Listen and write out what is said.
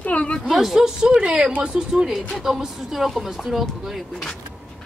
Mosusure, mosusure. Tete omosusure oko mosusure oko kore kweli.